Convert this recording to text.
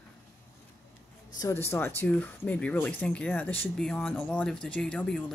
So I just thought too, made me really think, yeah, this should be on a lot of the JW